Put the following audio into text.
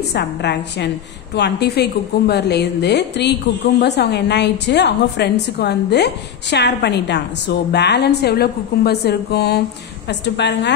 Subtraction. 25 குக்கும்பர்லேருந்து 3 cucumbers அவங்க என்ன ஆயிடுச்சு, அவங்க ஃப்ரெண்ட்ஸுக்கு வந்து ஷேர் பண்ணிட்டாங்க. ஸோ பேலன்ஸ் எவ்வளோ குக்கும்பர்ஸ் இருக்கும்? ஃபஸ்ட்டு பாருங்க.